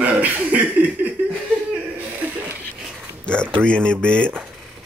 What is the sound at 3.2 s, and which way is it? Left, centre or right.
Speech, left.